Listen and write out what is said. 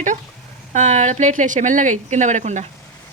ప్లేట్లు వేసే మెల్లగా కింద పడకుండా.